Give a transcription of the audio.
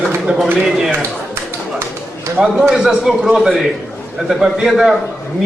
Добавление. Одной из заслуг Ротари – это победа в